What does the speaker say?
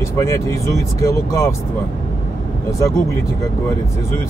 Есть понятие иезуитское лукавство. Загуглите, как говорится, иезуитское.